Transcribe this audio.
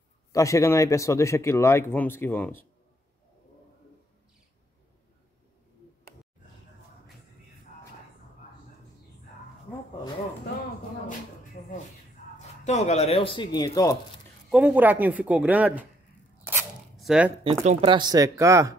Tá chegando aí, pessoal, deixa aquele like, vamos que vamos. Então, galera, é o seguinte, ó. Como o buraquinho ficou grande, certo? Então, para secar,